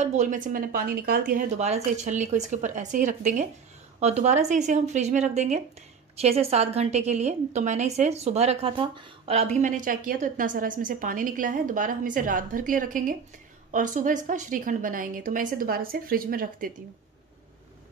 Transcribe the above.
बोल में से मैंने पानी निकाल दिया है। दोबारा से छलनी को इसके ऊपर ऐसे ही रख देंगे और दोबारा से इसे हम फ्रिज में रख देंगे 6 से 7 घंटे के लिए। तो मैंने इसे सुबह रखा था और अभी मैंने चेक किया तो इतना सारा इसमें से पानी निकला है। दोबारा हम इसे रात भर के लिए रखेंगे और सुबह इसका श्रीखंड बनाएंगे। तो मैं इसे दोबारा से फ्रिज में रख देती हूँ।